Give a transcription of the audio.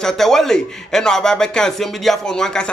Shatta Wale ɛna aba bɛka asɛm bi di afa ɔno ankasa.